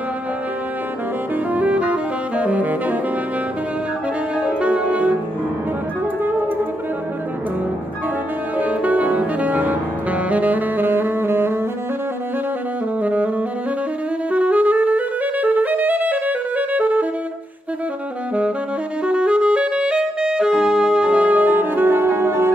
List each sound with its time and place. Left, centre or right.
1.3 s saxophone: right
4.4 s music: centre
8.5 s music: right
13.0 s saxophone: right
14.3 s music: right
19.0 s music: centre; by 22.5 s right